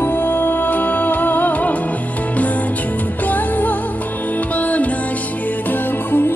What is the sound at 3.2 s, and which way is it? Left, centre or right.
Music, left.